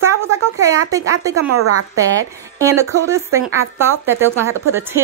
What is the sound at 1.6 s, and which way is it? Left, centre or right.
Speech, right.